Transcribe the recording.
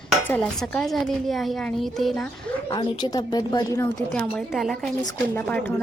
चला, सकाळ झालेली आहे आणि इथे ना अनुची तब्येत बरी नव्हती, त्यामुळे त्याला काही मी स्कूलला पाठवणार.